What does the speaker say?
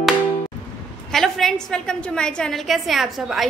Hello friends, welcome to my channel. कैसे हैं आप सब? आई